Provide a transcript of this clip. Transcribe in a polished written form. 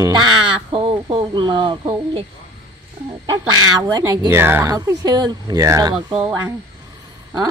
Ta khu khu mờ khu gì cá tàu cái này chỉ là không có xương. Cho bà cô ăn.